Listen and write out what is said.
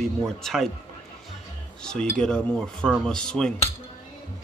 More tight, so you get a more firmer swing.